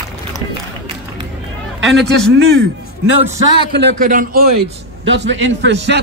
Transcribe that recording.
En het is nu noodzakelijker dan ooit dat we in verzet.